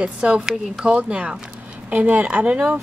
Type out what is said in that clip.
It's so freaking cold now. And then I don't know.